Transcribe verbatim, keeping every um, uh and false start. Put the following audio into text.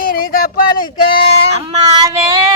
கப்பலுக்கு. அம்மாவே.